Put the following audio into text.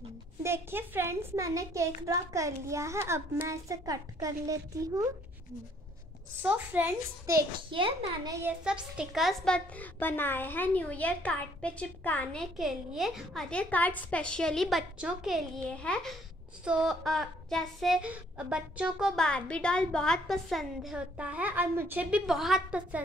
देखिए फ्रेंड्स, मैंने cake draw कर लिया है। अब मैं इसे कट कर लेती हूँ। सो फ्रेंड्स देखिए, मैंने ये सब स्टिकर्स बनाए हैं new year card पे चिपकाने के लिए और ये कार्ड स्पेशली बच्चों के लिए है। सो जैसे बच्चों को बारबी डॉल बहुत पसंद होता है और मुझे भी बहुत पसंद।